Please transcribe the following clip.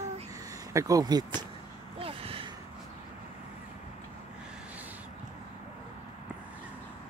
Jag kom hit.